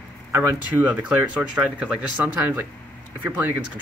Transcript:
I run 2 of the Claret Swordstrider because like just sometimes like if you're playing against